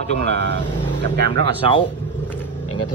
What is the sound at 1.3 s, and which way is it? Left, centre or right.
Speech, centre.